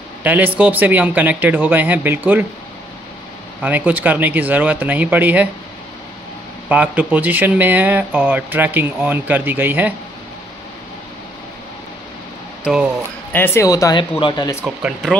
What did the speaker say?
Telescope से भी हम कनेक्टेड हो गए हैं, बिल्कुल हमें कुछ करने की ज़रूरत नहीं पड़ी है। Park to position में है और ट्रैकिंग ऑन कर दी गई है। तो ऐसे होता है पूरा टेलीस्कोप कंट्रोल।